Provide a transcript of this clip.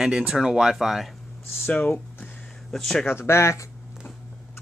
And internal Wi-Fi. So let's check out the back.